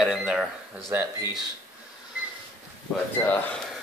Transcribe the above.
In there is that piece. But